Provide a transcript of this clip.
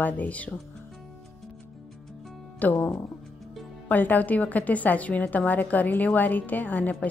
દઈશું. તો પલટાવતી વખતે સાચવીને તમારે કરી લેવું આ રીતે અને પછી.